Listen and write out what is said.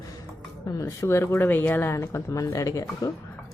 Sugar కూడా వెయ్యాలా అని కొంతమంది అడిగారు.